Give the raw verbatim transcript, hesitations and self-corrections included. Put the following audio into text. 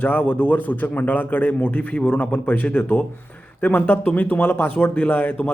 ज्या वधूवर सूचक मंडळाकडे मोठी फी भरून आपण पैसे देतो, ते म्हणतात तुम्ही तुम्हाला पासवर्ड दिला आहे, तुम्हाला.